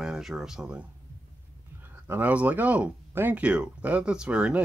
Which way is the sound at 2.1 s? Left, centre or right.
Right.